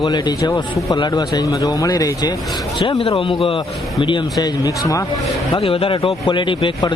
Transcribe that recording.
Quality છે, super લાડવા સાઇઝમાં જોવા મળી રહી છે મિત્રો, અમુક મીડિયમ સાઇઝ મિક્સમાં, બાકી વધારે top quality pack પર.